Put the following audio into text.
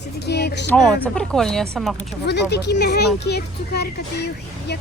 Це такі, як О, це прикольно, я сама хочу попробувати. Вони такі м'ягенькі, як цукерка, ти їх як.